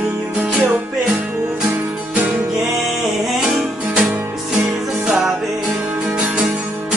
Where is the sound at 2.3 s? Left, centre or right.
Right.